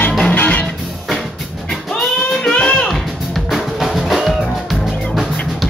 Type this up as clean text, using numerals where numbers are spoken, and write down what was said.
Oh, no.